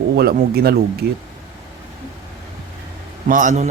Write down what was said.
Wala mo ginalugit. Maano.